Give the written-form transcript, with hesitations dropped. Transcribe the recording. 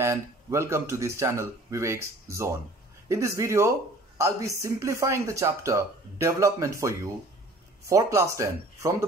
And welcome to this channel, Vivek's Zone. In this video, I'll be simplifying the chapter Development for you for class 10 from the